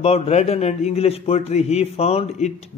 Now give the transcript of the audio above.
About Dryden and English poetry, he found it.